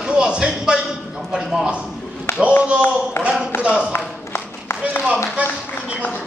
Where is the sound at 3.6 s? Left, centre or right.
Centre.